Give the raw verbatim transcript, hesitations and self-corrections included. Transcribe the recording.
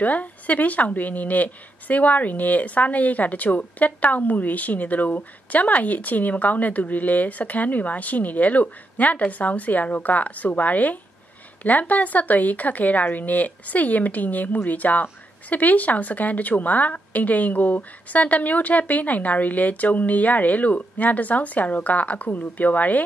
အတွက် စစ်ဘေးရှောင်တွေအနေနဲ့ ဆေးဝါးတွေနဲ့ စားနပ်ရိက္ခာတချို့ ပြတ်တောက်မှုတွေရှိနေသလို ကျန်းမာရေးအခြေအနေမကောင်းတဲ့သူတွေလည်း စခန်းတွေမှာရှိနေတယ်လို့ မြတစောင်းဆရာတော်ကဆိုပါတယ်။ လမ်းပန်းဆက်သွယ်ရေးခက်ခဲတာတွေနဲ့ စစ်ရေးမတည်ငြိမ်မှုတွေကြောင့် စစ်ဘေးရှောင်စခန်းတချို့မှာ အိမ်တအိမ်ကို စံတစ်မျိုးတည်းပေးနိုင်တာတွေလည်း ကြုံနေရတယ်လို့ မြတစောင်းဆရာတော်က အခုလိုပြောပါတယ်။